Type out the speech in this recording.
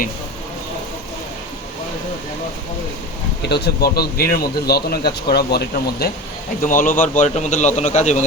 এটা হচ্ছে বটল গ্রিনের মধ্যে লতানো কাজ করা, বডিটার মধ্যে একদম অল ওভার বডিটার মধ্যে লতানো কাজ এবং।